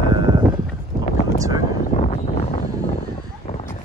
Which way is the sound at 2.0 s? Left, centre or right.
Left.